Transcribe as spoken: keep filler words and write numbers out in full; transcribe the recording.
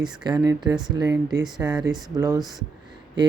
కానీ డ్రెస్సులు ఏంటి, శారీస్, బ్లౌజ్.